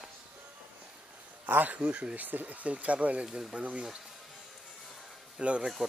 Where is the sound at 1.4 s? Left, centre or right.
Right.